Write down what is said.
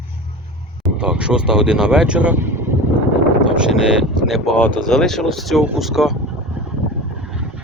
Так, 6 година вечора. Там ще не багато залишилось з цього куска.